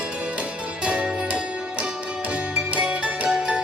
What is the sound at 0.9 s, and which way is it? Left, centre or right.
Music, right.